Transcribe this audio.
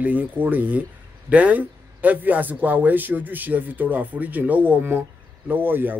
Yín kó rìn yín. Then ẹ fi àsìkò àwẹ̀ ṣe ojúṣe, ẹ fi tọrọ àforíjìn lọ́wọ́ ọmọ, lọ́wọ́ ìyàwó.